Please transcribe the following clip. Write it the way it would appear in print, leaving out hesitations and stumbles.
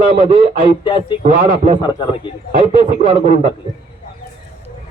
मध्ये ऐतिहासिक वाढ आपल्या सरकारने केली, ऐतिहासिक वाढ करून टाकली.